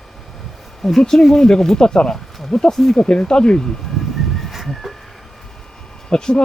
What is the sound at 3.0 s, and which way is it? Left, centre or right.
Speech, left.